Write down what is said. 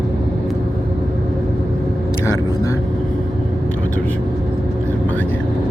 Гарно, да? Отож, Германія.